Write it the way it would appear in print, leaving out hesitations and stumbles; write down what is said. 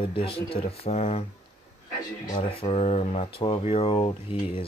Addition to the fam. Bought it for my 12-year-old. He is